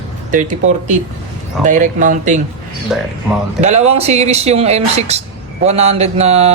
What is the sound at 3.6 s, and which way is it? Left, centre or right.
Speech, right.